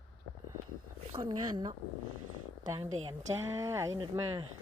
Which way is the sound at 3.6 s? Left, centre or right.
Centre.